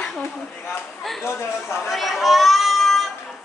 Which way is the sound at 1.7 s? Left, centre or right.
Centre.